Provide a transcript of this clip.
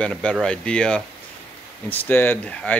Been a better idea. Instead, I